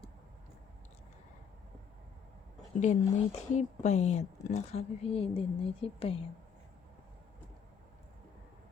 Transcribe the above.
เด่นในที่8นะคะพี่ๆเด่นในที่8